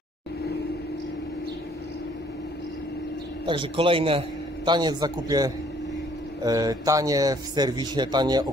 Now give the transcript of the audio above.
Także kolejne tanie w zakupie, tanie w serwisie, tanie.